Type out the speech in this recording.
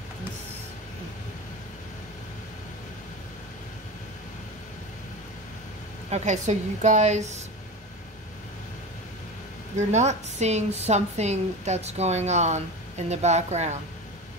Okay, so you guys, you're not seeing something that's going on in the background.